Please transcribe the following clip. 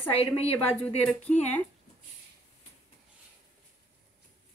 Side में ये बाजू दे रखी है।